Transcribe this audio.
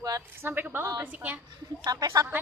Buat sampai ke bawah berisiknya. Sampai satu.